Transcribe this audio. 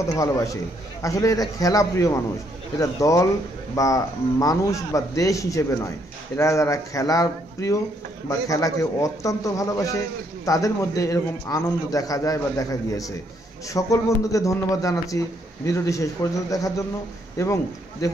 কত ভালোবাসে। আসলে এটা খেলা প্রিয় মানুষ, এটা দল বা মানুষ বা দেশ হিসেবে নয়, এরা যারা খেলার প্রিয় বা খেলাকে অত্যন্ত ভালোবাসে তাদের মধ্যে এরকম আনন্দ দেখা যায় বা দেখা গিয়েছে। সকল বন্ধুকে ধন্যবাদ জানাচ্ছি ভিডিওটি শেষ পর্যন্ত দেখার জন্য। এবং দেখুন।